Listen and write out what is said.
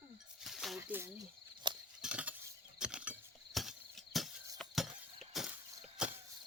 Tawv tiag li.